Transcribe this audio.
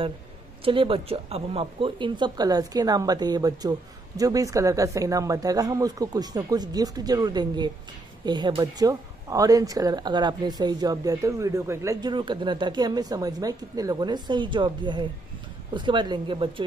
चलिए बच्चों, अब हम आपको इन सब कलर्स के नाम बताइए बच्चों। जो भी इस कलर का सही नाम बताएगा हम उसको कुछ न कुछ गिफ्ट जरूर देंगे। ये है बच्चों ऑरेंज कलर। अगर आपने सही जवाब दिया तो वीडियो को एक लाइक जरूर कर देना ताकि हमें समझ में आए कितने लोगों ने सही जवाब दिया है। उसके बाद लेंगे बच्चों।